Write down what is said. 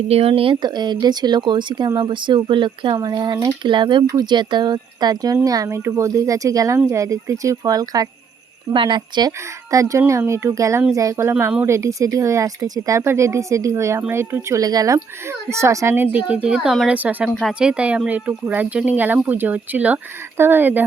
Video নিয়ে। তো এটা ছিল কৌশিকী অমাবস্যা উপলক্ষে আমার এখানে ক্লাবে পুজো। তো তার জন্য আমি একটু বৌদির কাছে গেলাম, যাই দেখতেছি ফল কাট বানাচ্ছে, তার জন্য আমি একটু গেলাম, যাই করলাম আমু রেডি সেডি হয়ে আসতেছি। তারপর রেডি সেডি হয়ে আমরা একটু চলে গেলাম শ্মশানের দিকে, যেহেতু আমরা শ্মশান কাছে, তাই আমরা একটু ঘোরার জন্য গেলাম, পুজো হচ্ছিলো। তো।